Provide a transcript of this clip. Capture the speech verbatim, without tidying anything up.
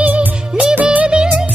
నివేదించ.